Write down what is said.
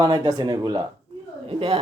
বানাইতেছেন এগুলা? এটা।